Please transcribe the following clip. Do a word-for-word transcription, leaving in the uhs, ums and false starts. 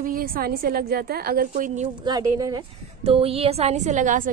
भी ये आसानी से लग जाता है। अगर कोई न्यू गार्डनर है तो ये आसानी से लगा सकता।